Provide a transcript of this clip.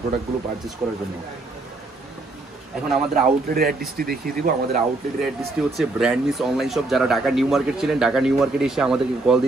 প্রোডাক্টগুলো পারচেস করার জন্য। এখন আমাদের আউটলেটের অ্যাড্রেসটি দেখিয়ে দিব। আমাদের আউটলেটের অ্যাড্রেসটি হচ্ছে brand miss online shop. যারা ঢাকা নিউ মার্কেট ছিলেন, ঢাকা নিউ মার্কেটে এসে আমাদেরকে কল।